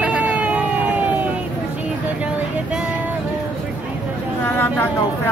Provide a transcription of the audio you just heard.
Yay! For she's a jolly good fellow. For she's a jolly good I'm not no fellow.